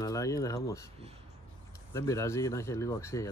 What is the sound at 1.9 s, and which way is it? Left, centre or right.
Speech, centre.